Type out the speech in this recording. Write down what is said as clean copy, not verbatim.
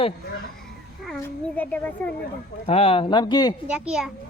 হ্যাঁ, নাম কি? জাকিয়া।